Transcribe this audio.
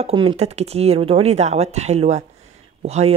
كومنتات كتير وادعوا لي دعوات حلوة. وهي.